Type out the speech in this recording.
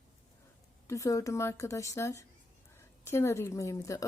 Düz ördüm arkadaşlar. Kenar ilmeğimi de